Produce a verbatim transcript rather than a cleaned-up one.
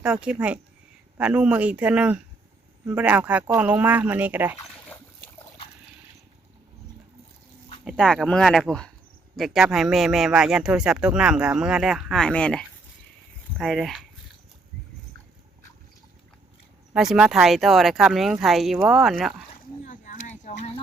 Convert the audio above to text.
ต่อคลิปให้ ป้าลุงเมืองอีกเทื่อนึง มันบ่ได้เอาขากล้องลงมามื้อนี้ก็ได้ ไอ้ตากับเมื่อได้ผู้ อยากจับให้แม่แม่ว่ายันโทรศัพท์ตกน้ำกับเมื่อแล้วหายแม่ได้ ไปเลย เราสิมาไถต่อได้คำนี้ยังไถอีวอนเนาะ เอาให้สองให้